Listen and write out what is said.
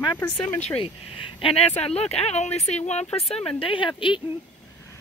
My persimmon tree. And as I look, I only see one persimmon. They have eaten.